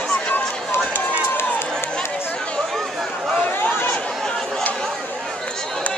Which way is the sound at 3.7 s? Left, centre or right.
Left.